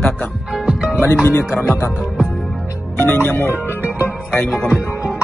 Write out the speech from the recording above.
Ka kan Mali mini karama ka kan diinɛ ɲɛmɔgɔw, a ye ɲɔgɔn minɛ.